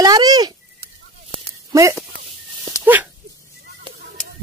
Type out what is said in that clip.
Lari! May... Wah!